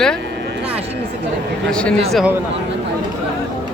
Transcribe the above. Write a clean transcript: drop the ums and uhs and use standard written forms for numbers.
80-র নিচে হবে না।